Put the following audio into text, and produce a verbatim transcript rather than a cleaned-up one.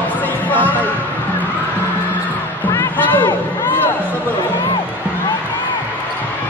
สีฟ้า เข้าเพื่อเสมอ